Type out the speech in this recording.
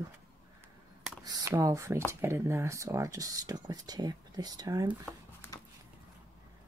small for me to get in there, so I've just stuck with tape this time.